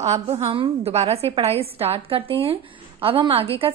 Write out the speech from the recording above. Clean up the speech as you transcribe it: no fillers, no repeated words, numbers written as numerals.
अब हम दोबारा से पढ़ाई स्टार्ट करते हैं। अब हम आगे का।